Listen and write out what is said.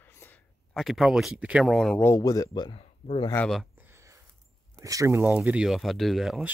I could probably keep the camera on and roll with it, but we're gonna have a extremely long video if I do that. Let's